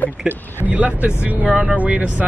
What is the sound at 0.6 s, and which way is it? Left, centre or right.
A man's voice, right.